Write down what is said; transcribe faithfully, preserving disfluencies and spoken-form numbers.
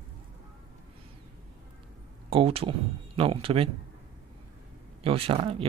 勾住，那往这边又下来，又。